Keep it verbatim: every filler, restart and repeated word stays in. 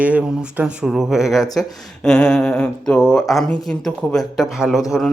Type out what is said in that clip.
অনুষ্ঠান শুরু হয়ে গেছে। তো আমি কিন্তু খুব একটা ভালো ধরনের।